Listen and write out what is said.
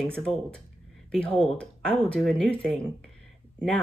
Things of old. Behold, I will do a new thing. Now.